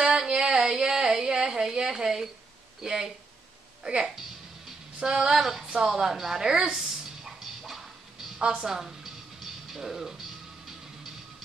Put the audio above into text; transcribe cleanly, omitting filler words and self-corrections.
Yeah, yeah, yeah, yeah, hey, yay. Okay. So that's all that matters. Awesome. Ooh.